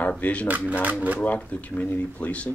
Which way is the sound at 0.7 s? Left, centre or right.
Right.